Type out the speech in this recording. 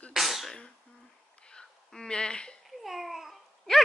Meh. Yeah.